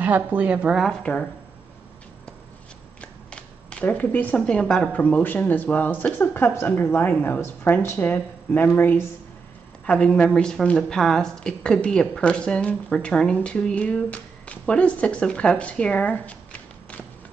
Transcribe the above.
Happily ever after. There could be something about a promotion as well. Six of Cups underlying those. Friendship, memories, having memories from the past. It could be a person returning to you. What is Six of Cups here?